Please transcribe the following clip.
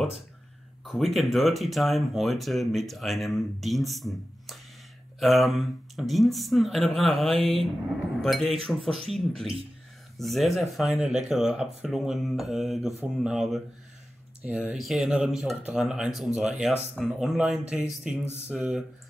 Quick and Dirty Time heute mit einem Deanston. Deanston, eine Brennerei, bei der ich schon verschiedentlich sehr, sehr feine, leckere Abfüllungen gefunden habe. Ich erinnere mich auch dran, eins unserer ersten Online-Tastings.